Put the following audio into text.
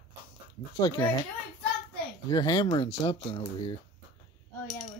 Looks like you're doing something. You're hammering something over here. Oh yeah, we're